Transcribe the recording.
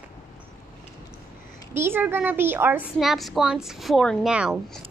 These are gonna be our Snapsquons for now.